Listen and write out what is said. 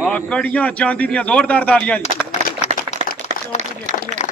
کڑیاں چاندی دیاں، زوردار تالیاں جی۔ چاندی دیاں کڑیاں۔